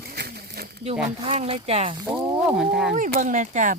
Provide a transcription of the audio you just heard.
อยู่หนทางเลยจ้ะ โอ้หนทาง ยเบิ่งนะจ้ะ